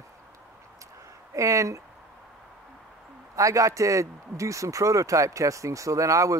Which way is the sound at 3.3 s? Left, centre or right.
Right.